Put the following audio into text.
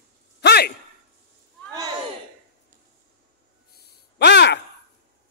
2, 3.